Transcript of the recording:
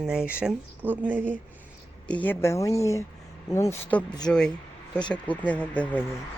Nation клубневі і є бегонії Non-Stop Joy, теж клубнева бегонія.